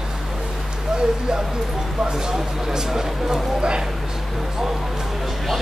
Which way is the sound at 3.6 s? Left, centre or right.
Right.